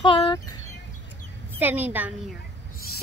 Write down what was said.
Park. Sitting down here.